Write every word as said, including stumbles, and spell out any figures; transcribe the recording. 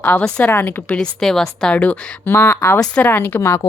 అవసరానికి పిలిస్తే వస్తాడు. మా అవసరానికి మాకు.